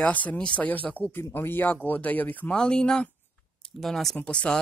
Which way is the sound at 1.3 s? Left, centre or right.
Left.